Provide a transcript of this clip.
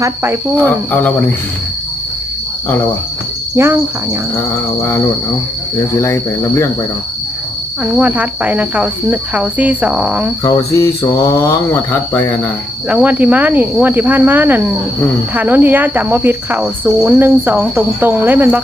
ถัดไปพูน เอาแล้ววันนี้ เอาแล้ววะ ยังค่ะยัง เอาว่าโลดเอาเดี๋ยวสิไล่ไปลำเรื่องไปดอก อันงวดถัดไปนะเขา 42 เขา42งวดถัดไปอะนะ แล้วงวดที่มานี่งวดที่ผ่านมานั่น อืม ถ้านนทิยาจำบ่ผิดเขา012ตรงๆเลยแมันบ่